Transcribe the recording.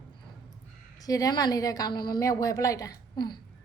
ရေထဲမှာနေတဲ့ကောင်တော့မမဲဝယ်ပလိုက်တာ။